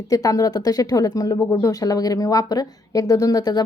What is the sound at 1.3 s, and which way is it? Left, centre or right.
A woman's voice, left.